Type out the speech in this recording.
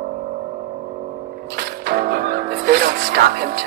If they don't stop him.